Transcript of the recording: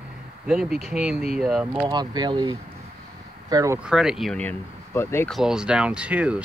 Then it became the Mohawk Valley Federal Credit Union, but they closed down too.